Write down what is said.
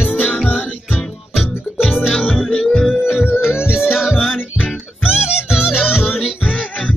Get that money. Get that money. Get that money. Get that money.